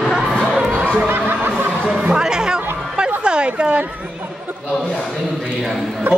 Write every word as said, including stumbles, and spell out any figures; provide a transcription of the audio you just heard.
พอแล้วมันเสยเกิน เราก็อยากเล่นดนตรีกัน